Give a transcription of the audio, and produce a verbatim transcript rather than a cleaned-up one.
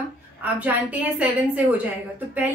आप जानते हैं सेवन से हो जाएगा। तो पहले।